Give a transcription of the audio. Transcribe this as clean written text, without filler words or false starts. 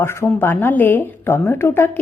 রসম বানালে টমেটোটাকে।